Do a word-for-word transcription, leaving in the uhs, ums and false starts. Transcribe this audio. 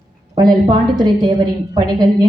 வள்ளல் பாண்டித்துரை தேவரின் பணிகள்.